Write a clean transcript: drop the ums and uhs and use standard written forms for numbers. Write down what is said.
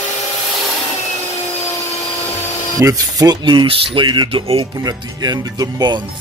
With Footloose slated to open at the end of the month,